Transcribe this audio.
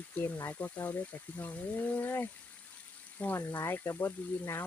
เจนหลายกว่าเก่าเด้อจ้ะพี่น้องเอ้ย ร้อนหลายก็บ่ดีหนาว